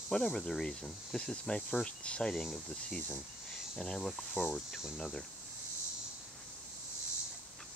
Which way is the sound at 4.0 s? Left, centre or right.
Centre.